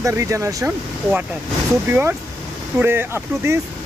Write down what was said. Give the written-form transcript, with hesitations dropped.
The regeneration water. So viewers, today up to this.